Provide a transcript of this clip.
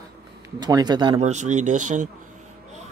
25th anniversary edition.